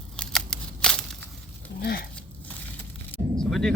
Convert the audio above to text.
น่ะ สวัสดี